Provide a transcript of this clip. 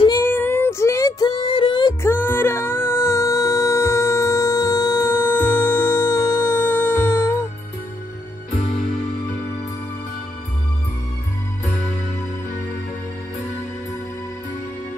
じてるから。